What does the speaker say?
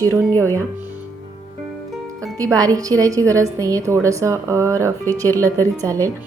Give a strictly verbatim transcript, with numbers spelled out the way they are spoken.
चिरून घेऊया. अगदी बारीक चिरायची गरज नाही आहे, थोडंसं रफली चिरलं तरी चालेल.